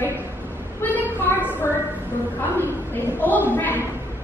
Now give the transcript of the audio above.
When the carts were coming, they all ran.